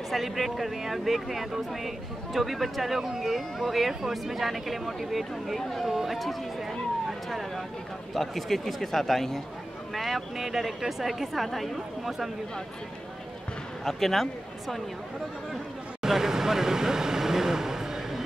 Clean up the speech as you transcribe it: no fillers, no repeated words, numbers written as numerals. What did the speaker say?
Celebrate कर रहे हैं और देख रहे हैं, तो उसमें जो भी बच्चा लोग होंगे वो एयरफोर्स में जाने के लिए मोटिवेट होंगे, तो अच्छी चीज़ है, अच्छा लगा कि काफ़ी। तो आप किसके किसके साथ आई हैं? मैं अपने डायरेक्टर सर के साथ आई हूँ, मौसम विभाग से। आपके नाम? Sonia. Rakesh Kumar, Indian Air Force.